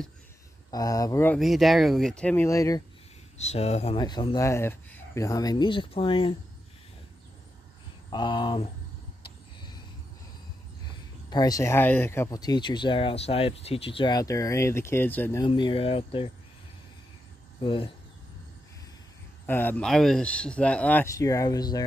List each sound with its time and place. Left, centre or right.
0.7 s speech: centre
3.3 s speech: left
8.1 s speech: centre
11.2 s speech: centre
17.6 s speech: centre
19.4 s speech: centre